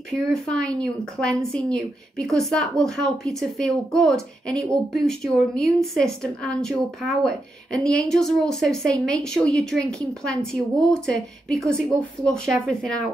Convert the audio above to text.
Purifying you and cleansing you, because that will help you to feel good and it will boost your immune system and your power. And the angels are also saying make sure you're drinking plenty of water because it will flush everything out.